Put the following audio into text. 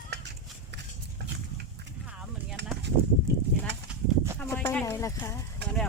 ถามเหมือนกันนะ เดี๋ยวนะ จะไปไหนล่ะคะ เหมือนแบบ